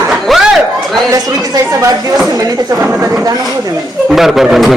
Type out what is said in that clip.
होय. आपल्या श्रुतीचा वाढदिवस आहे म्हणे, त्याच्या बदल्यात एक गाणं होऊ दे म्हणे. बर बर बर.